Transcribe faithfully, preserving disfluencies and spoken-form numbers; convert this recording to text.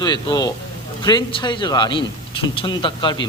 또 프랜차이즈가 아닌 춘천 닭갈비.